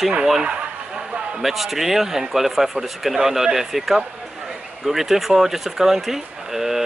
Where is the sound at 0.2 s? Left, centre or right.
Centre.